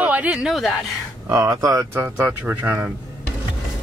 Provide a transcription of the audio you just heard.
Oh, I didn't know that. Oh, I thought you were trying to.